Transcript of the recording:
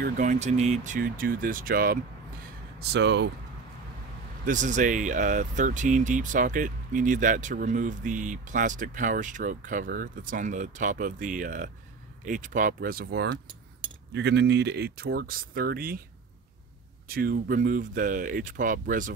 You're going to need to do this job. So this is a 13 deep socket. You need that to remove the plastic Powerstroke cover that's on the top of the HPOP reservoir. You're going to need a Torx 30 to remove the HPOP reservoir.